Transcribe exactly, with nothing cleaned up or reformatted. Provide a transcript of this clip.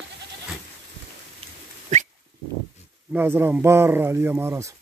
الماعز راه مبار عليا مع راسو.